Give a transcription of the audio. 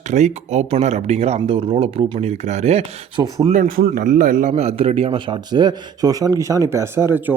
Strike opener அப்படிங்கிற அந்த ஒரு ரோலை ப்ரூவ் பண்ணியிருக்கிறாரு. So full and full நல்லா எல்லாமே அதிரடியான ஷாட்ஸு. ஸோ இஷான் கிஷன் இப்போ எஸ்ஆர்ஹெச்.